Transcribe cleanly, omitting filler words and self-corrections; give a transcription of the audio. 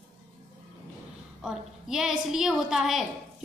और यह इसलिए होता है।